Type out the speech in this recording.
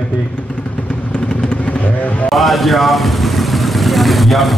Haja ya.